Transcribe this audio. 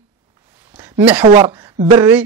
محور بري.